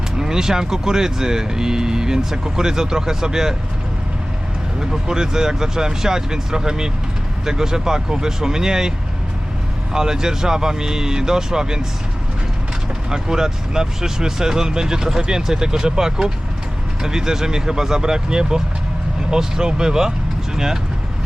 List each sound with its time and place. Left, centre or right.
0.2 s speech: centre
4.8 s speech: centre
9.9 s speech: centre
13.1 s speech: centre